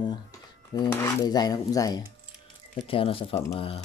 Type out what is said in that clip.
Cái bề dày nó cũng dày. Tiếp theo là sản phẩm.